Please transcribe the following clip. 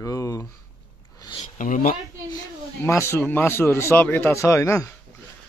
हो, हाम्रो मासुहरू सब यता छ, होइन?